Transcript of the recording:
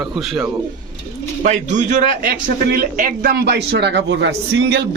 খুশি হব। ভাই, দুই জোড়া একসাথে নিলে একদম 2200 টাকা পড়বে, আর সিঙ্গেল।